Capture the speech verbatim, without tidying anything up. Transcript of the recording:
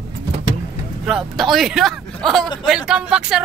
Grabe, tayo na. Oh, welcome back sa.